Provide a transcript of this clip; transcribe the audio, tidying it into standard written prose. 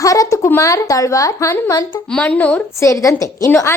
ಭರತ್ ಕುಮಾರ್ ತಳ್ವಾರ್, ಹನುಮಂತ್ ಮಣ್ಣೂರ್ ಸೇರಿದಂತೆ ಇನ್ನು.